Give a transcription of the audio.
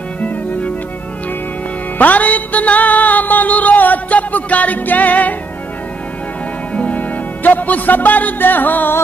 پر اتنا من رو چپ کر کے، چپ صبر دے ہو۔